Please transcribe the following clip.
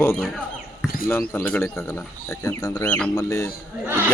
ಹೌದು, ಇಲ್ಲ ಅಂತ ಅಲ್ಲಗಳೆಯೋಕ್ಕಾಗಲ್ಲ. ಯಾಕೆಂತಂದರೆ ನಮ್ಮಲ್ಲಿ.